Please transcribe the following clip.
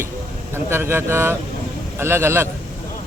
અંતર્ગત અલગ અલગ.